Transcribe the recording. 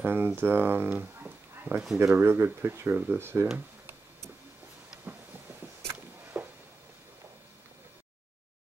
And I can get a real good picture of this here.